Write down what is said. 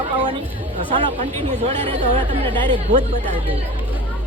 કપાવવાની. તો ચાલો, કન્ટિન્યુ જોડે રહે. તો હવે તમને ડાયરેક્ટ ભૂત બતાવી દઈએ.